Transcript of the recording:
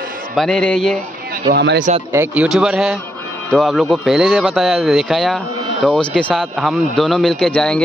बने रहिए। तो हमारे साथ एक यूट्यूबर है, तो आप लोग को पहले से बताया, दिखाया, तो उसके साथ हम दोनों मिलके जाएंगे।